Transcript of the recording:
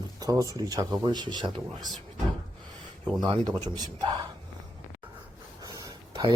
부터 수리 작업을 실시하도록 하겠습니다. 요 난이도가 좀 있습니다.